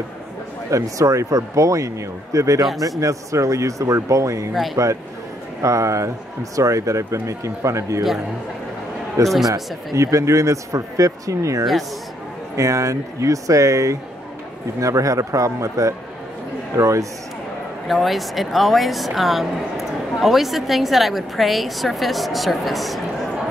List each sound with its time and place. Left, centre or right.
0.7 s speech: right
9.2 s speech: right
17.8 s a woman's voice: centre